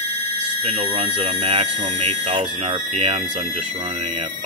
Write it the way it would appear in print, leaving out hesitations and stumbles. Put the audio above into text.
Spindle runs at a maximum 8,000 RPMs. I'm just running at